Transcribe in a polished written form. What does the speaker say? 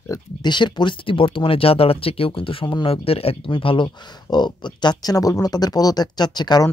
দেশের পরিস্থিতি বর্তমানে যা দাঁড়াচ্ছে, কেউ কিন্তু সমন্বয়কদের একদমই ভালো চাচ্ছে না বলবো না, তাদের পদত্যাগ চাচ্ছে। কারণ